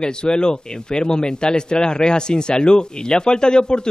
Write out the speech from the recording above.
El suelo, enfermos mentales tras las rejas sin salud y la falta de oportunidades.